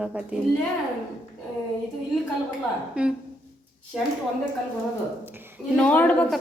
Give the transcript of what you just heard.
ಇಲ್ಲೇ ಇದು ಇಲ್ಲಿ ಕಲ್ಲು ಬರಲ್ಲ. ಶೆಂಟ್ ಒಂದೇ ಕಲ್ಲು ಬರೋದು. ನೋಡ್ಬೇಕು.